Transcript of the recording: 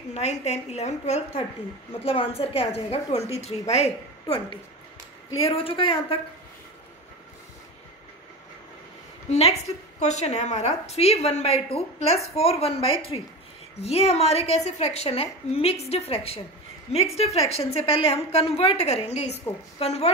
9 10 11 12 13, मतलब आंसर क्या आ जाएगा 23/20। क्लियर हो चुका है यहाँ तक। नेक्स्ट क्वेश्चन है हमारा 3 1/2 प्लस 4 1/3। ये हमारे कैसे फ्रैक्शन है, mixed fraction. Mixed fraction से पहले हम कन्वर्ट करेंगे इसको। कन्वर्ट।